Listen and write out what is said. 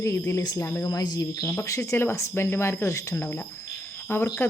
രീതിയിൽ ഇസ്ലാമികമായി ജീവിക്കണം. പക്ഷേ ചില ഹസ്ബൻഡുമാർക്ക് അത് ഇഷ്ടമുണ്ടാവില്ല. അവർക്ക്.